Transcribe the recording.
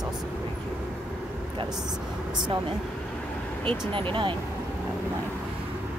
Also pretty cute. Got a snowman. $18.99. 99.